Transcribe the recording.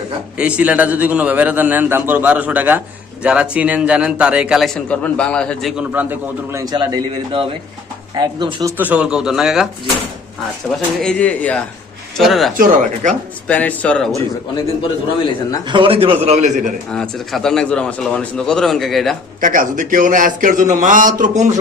এই শিলাটা যদি কোনো ব্যবহার নেন, দাম পড়বে 1200 টাকা। যারা চিনেন জানেন তারা এই কালেকশন করবেন। বাংলাদেশের যে কোনো প্রান্তে কবুতরগুলো ইনশাল্লাহ ডেলিভারি দেওয়া হবে। একদম সুস্থ সবল কবুতর না কাকা? আচ্ছা বাসা, এই যে চরেরা। চোরারা কাকা। স্প্যানিশ চরেরা, অনেকদিন পরে জোড়া মিলেছেন না? অনেক দিন জোড়া মিলেছে এটারে। আচ্ছা, এটা খাতারনাক জোড়া মাশাআল্লাহ, অনেক সুন্দর। কত রাখবেন কাকা এটা? কাকা যদি কেউ না আজকের জন্য মাত্র 1500।